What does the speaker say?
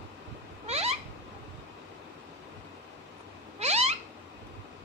(no speech)